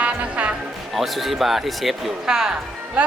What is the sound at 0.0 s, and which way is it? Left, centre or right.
Music, right.